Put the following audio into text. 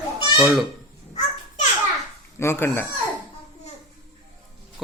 കൊള്ളും, നോക്കണ്ട.